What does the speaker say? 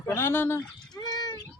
না না না।